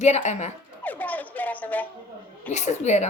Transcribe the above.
Zbiera Emę. No i dalej zbiera sobie. Niech se zbiera.